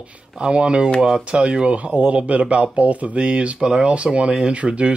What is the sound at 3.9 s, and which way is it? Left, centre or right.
Speech, right.